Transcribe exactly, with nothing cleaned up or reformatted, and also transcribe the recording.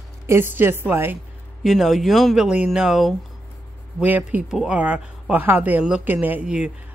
It's just like, you know, you don't really know where people are or how they're looking at you.